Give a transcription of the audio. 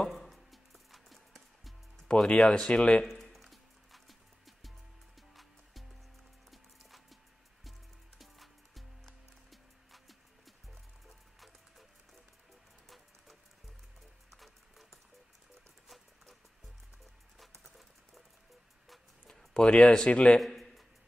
Podría decirle.